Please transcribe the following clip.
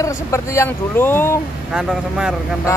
Seperti yang dulu. Kantong Semar, kantong.